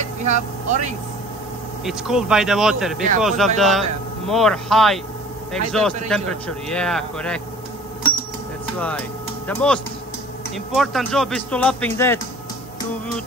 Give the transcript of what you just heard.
We have O-rings. It's cooled by the water because of the more high exhaust temperature. Yeah, correct. That's why. The most important job is to lapping that to